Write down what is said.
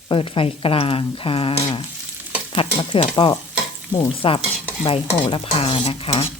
เปิดไฟกลางค่ะ ผัดมะเขือเปราะ หมูสับ ใบโหระพานะคะ